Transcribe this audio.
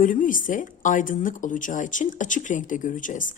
Bölümü ise aydınlık olacağı için açık renkte göreceğiz.